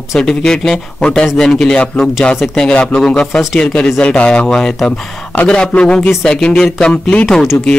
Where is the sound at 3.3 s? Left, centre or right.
Centre.